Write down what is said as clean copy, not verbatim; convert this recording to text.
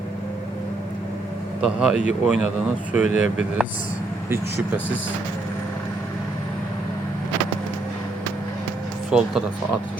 Daha iyi oynadığını söyleyebiliriz. Hiç şüphesiz. Sol tarafa atmış.